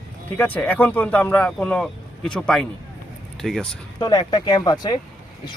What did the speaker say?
ঠিক আছে, এখন পর্যন্ত আমরা কোনো কিছু পাইনি। ঠিক আছে। আসলে একটা ক্যাম্প আছে।